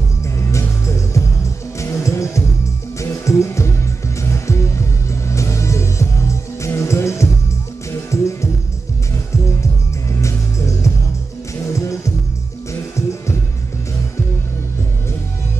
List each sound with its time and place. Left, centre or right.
0.4 s music: left
10.2 s music: left